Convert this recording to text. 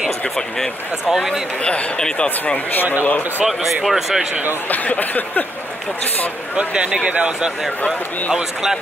That was a good fucking game. That's all we need, dude. Any thoughts from Shmerlo? Fuck the supporter section. Fuck that nigga that was up there, bro. I was clapping.